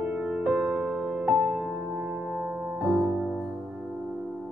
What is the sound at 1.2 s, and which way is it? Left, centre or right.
Music, right.